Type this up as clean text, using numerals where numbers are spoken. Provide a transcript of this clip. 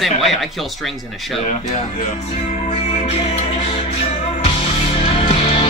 Same way, I kill strings in a show. Yeah. Yeah.